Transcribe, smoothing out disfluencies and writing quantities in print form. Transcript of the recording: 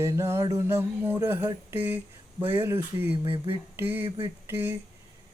ನಾಡು ನಮ್ಮೂರ ಹಟ್ಟಿ, ಬಯಲು ಸೀಮೆ ಬಿಟ್ಟಿ ಬಿಟ್ಟಿ.